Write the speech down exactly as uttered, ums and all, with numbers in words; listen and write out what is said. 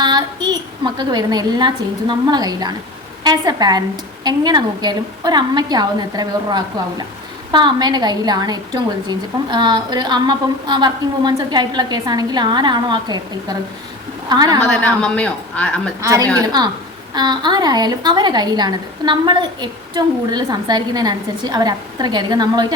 ഈ മക്കൾക്ക് വരുന്ന എല്ലാ ചേഞ്ചും നമ്മളെ കയ്യിലാണ്. As A parent എങ്ങനെ നോക്കിയാലും ഒരമ്മയ്ക്കാവുന്ന എത്ര വേറൊരാൾക്കും ആവില്ല. അപ്പം ആ അമ്മേന്റെ കയ്യിലാണ് ഏറ്റവും കൂടുതൽ ചേഞ്ച്. ഇപ്പം ആ, ഒരു അമ്മ ഇപ്പം വർക്കിംഗ് വുമൻസ് ഒക്കെ ആയിട്ടുള്ള കേസാണെങ്കിൽ ആരാണോ ആ കെയർ ടേക്കർ, ആരാണോ അമ്മ തന്നെ, അമ്മമ്മയോ ആ, അമ്മ ആരെങ്കിലും ആ ആ, ആരായാലും അവരെ കയ്യിലാണത്. ഇപ്പം നമ്മൾ ഏറ്റവും കൂടുതൽ സംസാരിക്കുന്നതിനനുസരിച്ച് അവരത്രയ്ക്കധികം നമ്മളുമായിട്ട്.